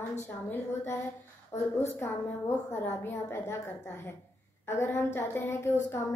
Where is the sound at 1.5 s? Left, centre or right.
Left.